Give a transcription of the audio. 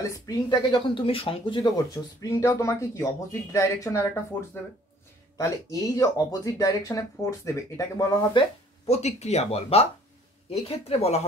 তাহলে স্প্রিংটাকে যখন তুমি সংকুচিত করছো, স্প্রিংটাও তোমাকে কি অপোজিট ডাইরেকশনে আর একটা ফোর্স দেবে। তাহলে এই যে অপোজিট ডাইরেকশনে ফোর্স দেবে, এটাকে বলা হবে প্রতিক্রিয়া বল, বা এক্ষেত্রে বলা হবে।